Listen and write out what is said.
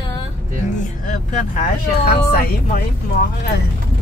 เพื่อนหาเสียข้างใสมอยมอ